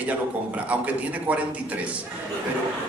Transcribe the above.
Ella lo compra, aunque tiene 43. Pero